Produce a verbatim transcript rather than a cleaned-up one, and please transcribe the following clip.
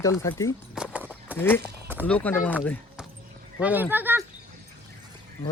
साठी हे लोखंड बनवलंय बघा ना. बघा.